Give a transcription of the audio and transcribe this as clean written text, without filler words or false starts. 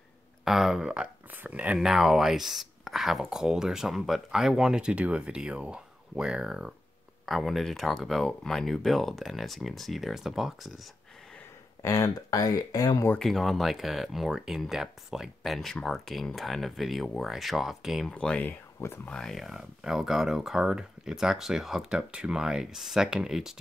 And now I have a cold or something, but I wanted to do a video where I wanted to talk about my new build, and as you can see, there's the boxes. And I am working on like a more in-depth, like benchmarking kind of video where I show off gameplay with my Elgato card. It's actually hooked up to my second HD.